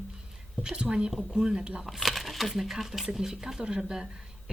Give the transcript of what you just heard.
Przesłanie ogólne dla Was. Tak? Wezmę kartę sygnifikator, żeby